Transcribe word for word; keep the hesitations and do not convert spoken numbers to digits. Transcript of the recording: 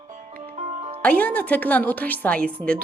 Ayağına takılan o taş sayesinde.